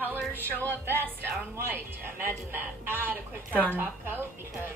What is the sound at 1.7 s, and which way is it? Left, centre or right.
A woman's voice, right.